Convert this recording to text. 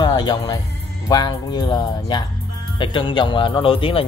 Dòng này vang cũng như là nhạc đặc trưng dòng nó nổi tiếng là.